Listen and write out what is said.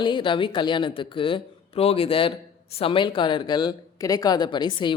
ரவி கல்யாணத்துக்கு புரோகிதர், சமையல்காரர்கள் கிடைக்காதபடி.